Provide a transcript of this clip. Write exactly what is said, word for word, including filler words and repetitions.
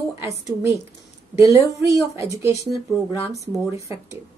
As to make delivery of educational programs more effective.